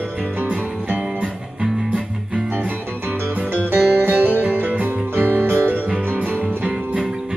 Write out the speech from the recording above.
(no speech)